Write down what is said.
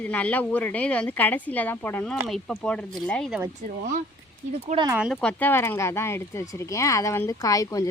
இது நல்லா ஊறடும். இதை வந்து கடைசியில் தான் போடணும், நம்ம இப்போ போடுறது இல்லை, இதை வச்சுருவோம். இது கூட நான் வந்து கொத்தவரங்காய் தான் எடுத்து வச்சுருக்கேன். அதை வந்து காய் கொஞ்சம்.